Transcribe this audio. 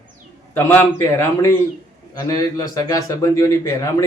તમામ પહેરામણી અને એટલે સગા સંબંધીઓની પહેરામણી.